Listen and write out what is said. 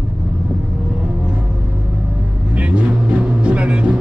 5, 4,